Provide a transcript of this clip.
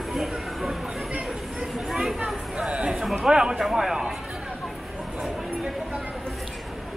你这么多呀？我讲话呀。